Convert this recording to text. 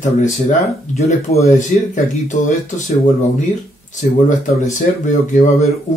Establecerá. Yo les puedo decir que aquí todo esto se vuelve a unir, se vuelve a establecer. Veo que va a haber